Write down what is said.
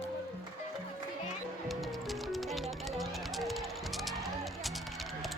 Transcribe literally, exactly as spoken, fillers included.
สีแดง ได้แล้วได้แล้ว